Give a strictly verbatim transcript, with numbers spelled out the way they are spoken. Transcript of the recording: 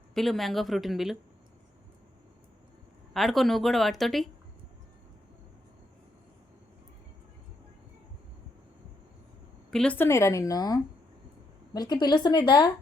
పిలు మ్యాంగో ఫ్రూట్ని పిలు. ఆడుకో నువ్వు కూడా వాటితోటి. పిలుస్తున్నాయిరా నిన్ను మిల్కీ, పిలుస్తున్నాయిదా.